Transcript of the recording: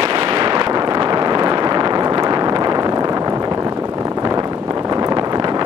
(no speech)